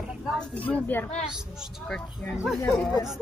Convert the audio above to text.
Зубер. Слушайте, какие они классные.